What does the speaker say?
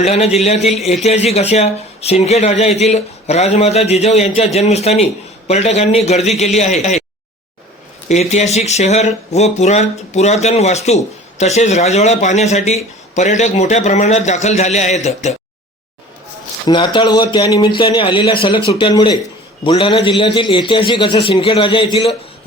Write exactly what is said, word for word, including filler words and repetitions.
बुलढाणा जिल्ह्यातील ऐतिहासिक अशा सिंदखेड राजा येथील राजमाता जिजाऊ यांच्या जन्मस्थानी पर्यटकांनी गर्दी केली आहे. ऐतिहासिक शहर व पुरा पुरातन वास्तू तसेच राजवाडा पाहण्यासाठी पर्यटक मोठ्या प्रमाणात दाखल झाले आहेत. नाताळ व त्यानिमित्ताने आलेल्या सलग सुट्ट्यांमुळे बुलढाणा जिल्ह्यातील ऐतिहासिक असं सिंदखेड राजा येथील.